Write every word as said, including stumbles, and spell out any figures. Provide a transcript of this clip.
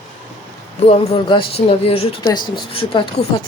Byłam w Wolgaście na wieży, tutaj jestem z przypadku. Facet.